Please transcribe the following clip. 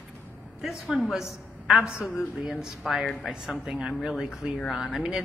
This one was absolutely inspired by something I'm really clear on. I mean,